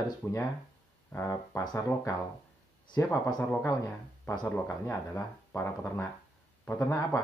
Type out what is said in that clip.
Harus punya pasar lokal. Siapa pasar lokalnya? Pasar lokalnya adalah para peternak. Peternak apa?